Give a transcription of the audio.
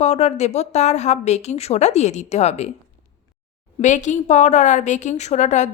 Powder দেব তার half baking soda দিয়ে দিতে হবে। বেকিং পাউডার আর বেকিং সোডাটা।